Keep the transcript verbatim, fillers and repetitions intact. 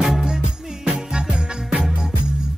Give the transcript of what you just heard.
With me, girl.